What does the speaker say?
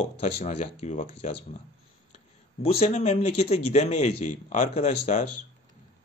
Taşınacak gibi bakacağız buna. Bu sene memlekete gidemeyeceğim. Arkadaşlar.